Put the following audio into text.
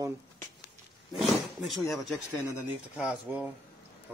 Make sure you have a jack stand underneath the car as well.